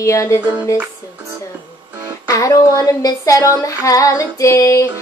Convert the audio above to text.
Under the mistletoe. I don't wanna miss out on the holiday.